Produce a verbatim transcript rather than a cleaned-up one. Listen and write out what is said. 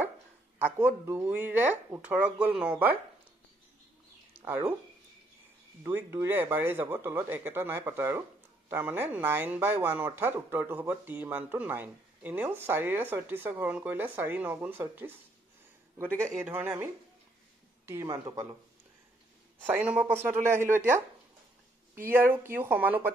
আকৌ দুইৰে ওঠৰক গ'ল নবাৰ আৰু দুইক দুইৰে এবাৰেই যাব, তলত এক এটা নাই পাতা আৰু, তাৰমানে নাইন বাই ওৱান, অৰ্থাৎ উত্তৰটো হ'ব টিৰ মানটো নাইন। এনেও চাৰিৰে ছয়ত্ৰিছক হৰণ কৰিলে চাৰি ন গুণ ছয়ত্ৰিছ, গতিকে এই ধৰণে আমি টিৰ মানটো পালোঁ। চাৰি নম্বৰ প্ৰশ্নটোলৈ আহিলোঁ এতিয়া। পি আৰু কিউ সমানুপাতিক।